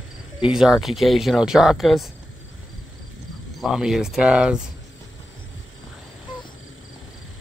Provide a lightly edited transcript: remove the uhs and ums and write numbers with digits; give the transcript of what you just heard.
These are Caucasian Ovcharkas. Mommy is Taz.